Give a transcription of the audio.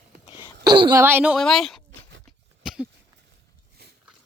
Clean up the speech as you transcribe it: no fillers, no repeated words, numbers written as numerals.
ไว้ไว้ไอ้หนูไว้ไว้